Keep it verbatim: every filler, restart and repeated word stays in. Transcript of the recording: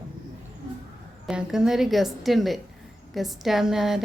ഞങ്ങൾക്കിന്നൊരു guest ഉണ്ട്. ഗസ്റ്റാന്ന്.